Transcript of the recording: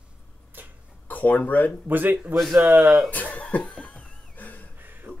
Cornbread? Was it?